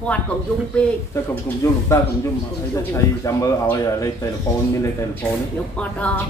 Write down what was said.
គាត់កុំយំពេក តែកុំយំលោកតាកុំយំអីទេហើយចាំមើលឲ្យលេខទូរស័ព្ទមានលេខទូរស័ព្ទនេះ ខ្ញុំអត់។